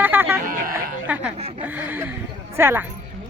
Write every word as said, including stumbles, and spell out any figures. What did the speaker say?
चला.